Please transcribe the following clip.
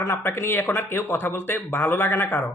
আপনাকে নিয়ে এখন আর কেউ কথা বলতে ভালো লাগে না কারো।